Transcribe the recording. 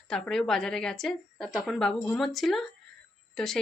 তারপরে ও বাজারে গেছে, তখন বাবু ঘুমোচ্ছিল, তো সেই।